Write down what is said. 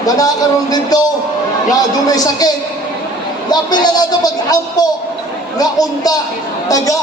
Na nakaroon dito na dunay sakit. Yapil na nato pag-ampo nga unta taga.